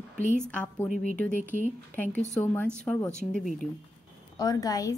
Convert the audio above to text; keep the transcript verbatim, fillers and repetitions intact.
Please आप पूरी video देखिए। Thank you so much for watching the video. और गाइस।